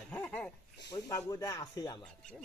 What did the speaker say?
হ্যাঁ, ওই মাগুটা আছে আমার।